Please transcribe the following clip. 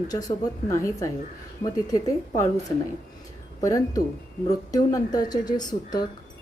तुमच्यासोबत नाहीच आहे, मग तिथे ते पाळूच नाही. परंतु मृत्यूनंतरचे जे सूतक.